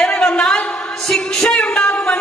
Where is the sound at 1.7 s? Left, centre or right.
Centre.